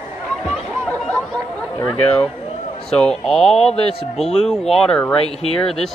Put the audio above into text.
There we go. So all this blue water right here, this